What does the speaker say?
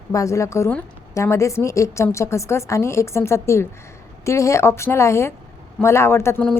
बाजूला करून त्यामध्येच मी 1 चमचा खसखस आणि 1 चमचा तीळ. तीळ हे ऑप्शनल आहेत, मला आवडतात म्हणून मी.